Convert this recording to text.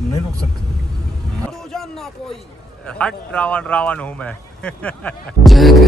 नहीं रोक सकते। हट रावण रावण हूँ मैं।